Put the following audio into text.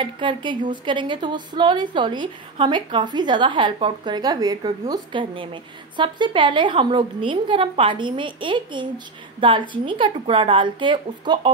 Add करके use करेंगे तो वो स्लोली स्लोली हमें काफ़ी ज़्यादा हेल्प आउट करेगा वेट रिड्यूस करने में। सबसे पहले हम लोग नीम गर्म पानी में 1 इंच दालचीनी का टुकड़ा डाल के उसको।